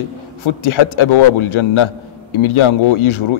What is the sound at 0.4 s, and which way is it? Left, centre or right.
Speech, left.